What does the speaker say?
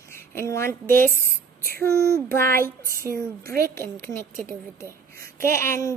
And want this 2 by 2 brick and connect it over there. Okay, and